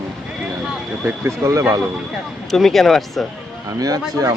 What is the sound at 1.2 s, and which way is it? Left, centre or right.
Speech, right.